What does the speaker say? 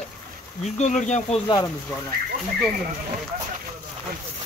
100 dollarga ham qo'zilarimiz bor mana. 100 dollarga.